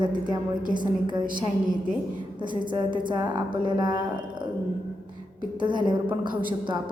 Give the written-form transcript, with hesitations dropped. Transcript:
जाते, त्यामुळे केसांना एक शाईन येते. तसेच त्याचा आपल्याला पित्त झाल्यावर पण खाऊ शकतो आपण.